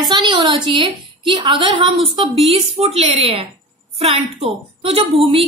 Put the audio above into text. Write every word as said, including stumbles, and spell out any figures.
ऐसा नहीं होना चाहिए कि अगर हम उसको बीस फुट ले रहे हैं फ्रंट को, तो जो भूमि।